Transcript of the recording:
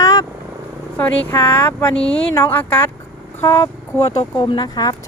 บ สวัสดีครับ วันนี้น้องอากัสครอบครัวตัวกลมนะครับ